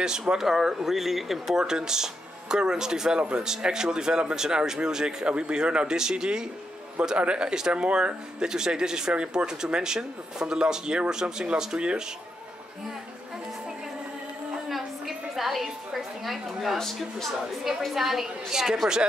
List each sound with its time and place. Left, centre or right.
0.0 s speech: centre
14.7 s a sound: centre
16.7 s a woman's voice: centre
17.8 s speech: centre